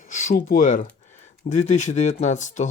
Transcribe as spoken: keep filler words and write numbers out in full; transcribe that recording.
Шу Пуер дві тисячі дев'ятнадцятого.